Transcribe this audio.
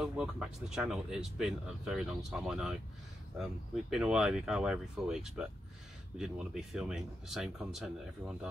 Welcome back to the channel. It's been a very long time, I know. We've been away, we go away every 4 weeks, but we didn't want to be filming the same content that everyone does.